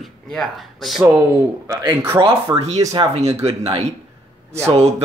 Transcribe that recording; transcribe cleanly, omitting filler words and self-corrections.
Yeah. So, and Crawford, he is having a good night. Yeah. So